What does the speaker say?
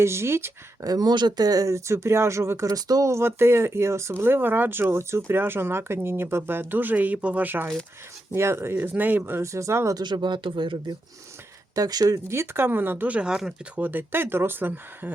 В'яжіть, можете цю пряжу використовувати, і особливо раджу оцю пряжу на Каніні ББ. Дуже її поважаю. Я з неї зв'язала дуже багато виробів. Так що діткам вона дуже гарно підходить, та й дорослим.